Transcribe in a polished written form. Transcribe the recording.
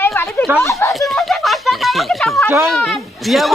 চল। চল। বিয়া।